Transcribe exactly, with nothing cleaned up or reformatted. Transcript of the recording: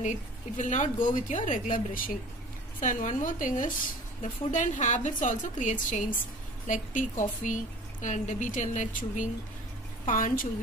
It, it will not go with your regular brushing. So and one more thing is the food and habits also create stains, like tea, coffee and betel nut chewing, pan chewing.